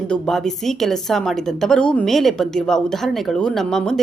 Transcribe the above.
ಎಂದು ಭಾವಿಸಿ ಕೆಲಸ ಮಾಡಿದಂತವರು ಮೇಲೆ ಬಂದಿರುವ ಉದಾಹರಣೆಗಳು ನಮ್ಮ ಮುಂದೆ.